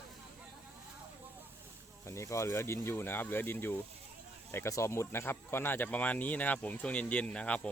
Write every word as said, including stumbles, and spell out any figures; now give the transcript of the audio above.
ตอนนี้ก็เหลือดินอยู่นะครับ เหลือดินอยู่ แต่กระสอบหมุดนะครับ ก็น่าจะประมาณนี้นะครับ ผมช่วงเย็นๆนะครับผม